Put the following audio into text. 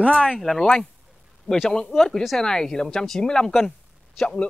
Thứ hai là nó lanh, bởi trọng lượng ướt của chiếc xe này chỉ là 195 cân, trọng lượng.